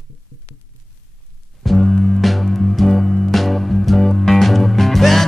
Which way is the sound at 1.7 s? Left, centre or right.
Centre.